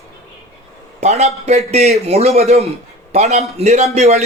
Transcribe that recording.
பணப்பெட்டி முழுவதும் பணம் நிரம்பி.